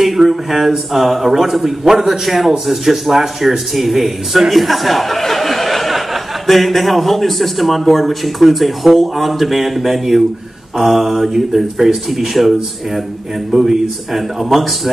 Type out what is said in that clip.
Stateroom has a relatively... One of the channels is just last year's TV, so you can tell. They have a whole new system on board, which includes a whole on-demand menu. There's various TV shows and movies, and amongst